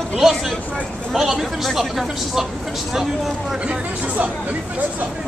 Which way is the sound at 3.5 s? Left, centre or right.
Centre.